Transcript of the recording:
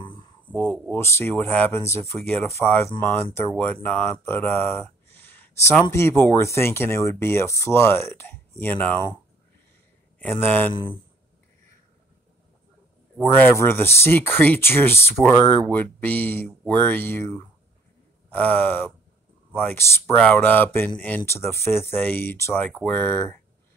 We'll see what happens if we get a 5 month or whatnot. But some people were thinking it would be a flood, you know, and then wherever the sea creatures were would be where you like sprout up into the fifth age, like where